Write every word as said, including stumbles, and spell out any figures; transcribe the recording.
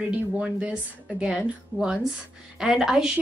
Already worn this again once, and I